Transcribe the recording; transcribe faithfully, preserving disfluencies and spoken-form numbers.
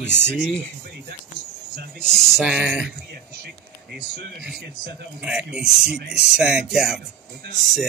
Ici, cent, ici, cent quatre.